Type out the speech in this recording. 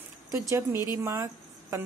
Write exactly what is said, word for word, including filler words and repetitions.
तो जब मेरी माँ।